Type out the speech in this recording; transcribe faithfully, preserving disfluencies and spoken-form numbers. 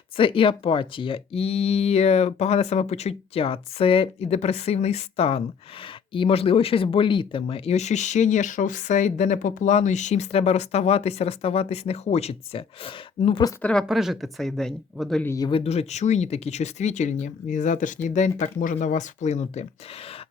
Це і апатія, і е, погане самопочуття, це і депресивний стан, і, можливо, щось болітиме, і ощущення, що все йде не по плану, і з чимсь треба розставатися, розставатись не хочеться. Ну, просто треба пережити цей день, водолії. Ви дуже чуйні, такі чувствительні, і завтрашній день так може на вас вплинути.